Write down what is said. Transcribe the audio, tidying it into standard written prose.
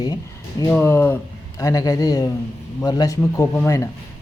ఇక ఆయనకైతే వరలక్ష్మి కోపమైన.